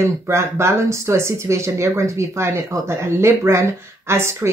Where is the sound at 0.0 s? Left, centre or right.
Right.